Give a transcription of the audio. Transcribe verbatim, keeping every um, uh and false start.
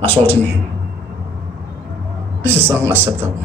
Assaulting him. This is unacceptable.